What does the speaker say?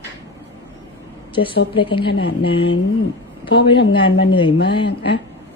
จะซบอะไรกันขนาดนั้น พ่อไปทำงานมาเหนื่อยมากอะ